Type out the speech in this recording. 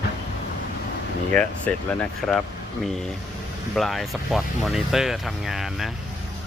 นี่ก็เสร็จแล้วนะครับ มี Blind Spot Monitor ทำงานนะ